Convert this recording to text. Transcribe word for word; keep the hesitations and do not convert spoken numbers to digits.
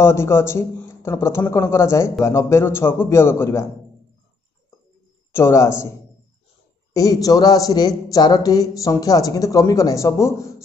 ଅଧିକ ଅଛି। ତେଣୁ ପ୍ରଥମେ କ'ଣ କରାଯାଏ? ନବେରୁ ଛଅକୁ ବିୟୋଗ କରିବା, ଚଉରାଅଶୀ। ଏହି ଚଉରାଅଶୀରେ ଚାରୋଟି ସଂଖ୍ୟା ଅଛି, କିନ୍ତୁ କ୍ରମିକ ନାହିଁ, ସବୁ।